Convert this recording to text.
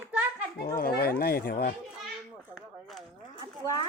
โอ้ เราไว้ในแถวว่า